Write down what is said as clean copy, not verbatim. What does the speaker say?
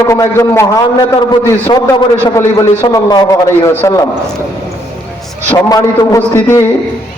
এরকম একজন মহান নেতার প্রতি শ্রদ্ধা করে সকলেই বলি সাল্লাল্লাহু আলাইহি ওয়াসাল্লাম। সম্মানিত উপস্থিতি,